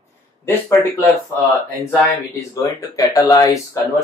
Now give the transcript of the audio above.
This particular enzyme, it is going to catalyze conversion.